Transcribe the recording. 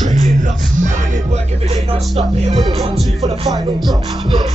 Trading locks, putting in work every day non-stop. Hitting with the 1-2 for the final drop.